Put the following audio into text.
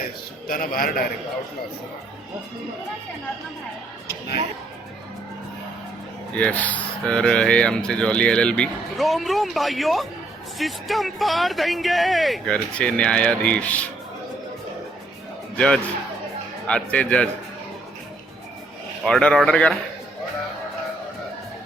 सुकताना बाहेर डायरेक्ट आउटला. नाही. येस, तर हे आमचे jolly LLB. रोम रोम भाइयों, सिस्टम पार देंगे. घरचे न्यायाधीश, जज, आजचे जज. ऑर्डर, ऑर्डर करा.